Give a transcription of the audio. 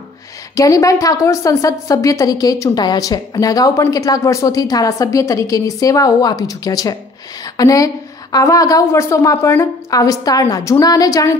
ગેનીબેન ઠાકોર સંસદ સભ્ય તરીકે ચૂંટાયા છે અને અગાઉ પણ કેટલાક વર્ષોથી ધારાસભ્ય તરીકેની સેવાઓ આપી ચૂક્યા છે અને આવા અગાઉ વર્ષોમાં પણ આ વિસ્તારના જૂના અને જાણીતા.